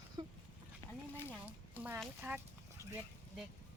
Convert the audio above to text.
อันนี้มันหยัง หมานคัก เบ็ดเด็ก